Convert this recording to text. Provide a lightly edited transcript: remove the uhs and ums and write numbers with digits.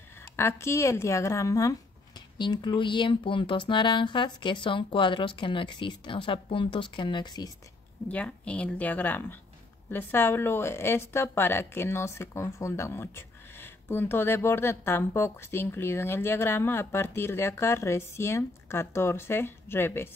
Aquí el diagrama incluye puntos naranjas, que son cuadros que no existen, o sea, puntos que no existen, ya en el diagrama. Les hablo esto para que no se confundan mucho. Punto de borde tampoco está incluido en el diagrama. A partir de acá recién 14 revés.